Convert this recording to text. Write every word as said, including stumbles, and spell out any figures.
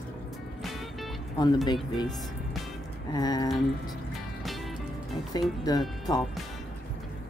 On the big vase. And I think the top.